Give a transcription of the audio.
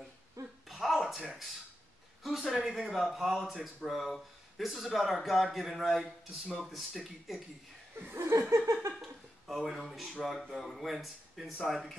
Politics? Who said anything about politics, bro? This is about our God-given right to smoke the sticky icky. Owen only shrugged, though, and went inside the